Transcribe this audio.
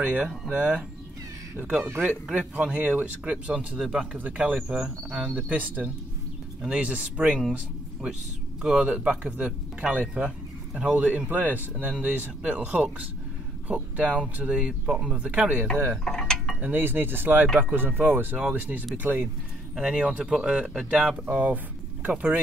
There. They've got a grip on here which grips onto the back of the caliper and the piston, and these are springs which go at the back of the caliper and hold it in place, and then these little hooks hook down to the bottom of the carrier there, and these need to slide backwards and forwards, so all this needs to be clean. And then you want to put a dab of copper.